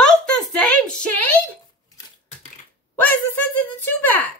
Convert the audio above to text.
Both the same shade? What is the sense of the 2-pack?